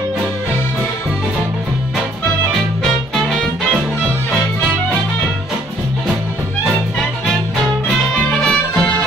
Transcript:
(no speech)